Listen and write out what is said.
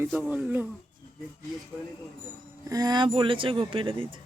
তো বললো, হ্যাঁ বলেছে গো পেরে দিতে।